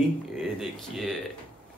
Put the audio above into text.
ये देखिए।